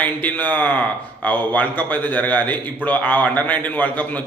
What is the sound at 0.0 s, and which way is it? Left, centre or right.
A man's voice, left.